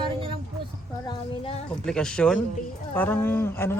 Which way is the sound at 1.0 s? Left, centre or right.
Centre.